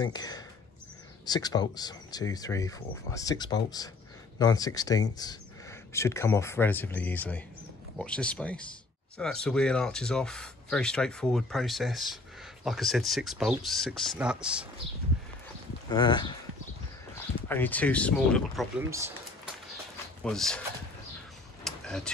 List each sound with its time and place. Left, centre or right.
0.0 s speech: centre
15.9 s speech: centre
17.5 s speech: centre
18.9 s a sound: centre
20.2 s speech: centre
21.6 s a sound: centre